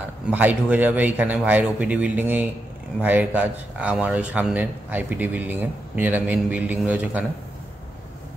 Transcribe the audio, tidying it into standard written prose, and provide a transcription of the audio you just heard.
ভাই ঢুকে যাবে এইখানে, ভাইয়ের ওপিডি বিল্ডিংয়েই ভাইয়ের কাজ, আমার ওই সামনের আইপিডি বিল্ডিংয়ে যেটা মেন বিল্ডিং রয়েছে ওখানে।